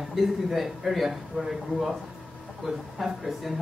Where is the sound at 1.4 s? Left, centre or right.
Centre.